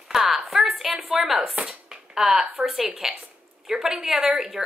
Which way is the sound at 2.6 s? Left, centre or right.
Right.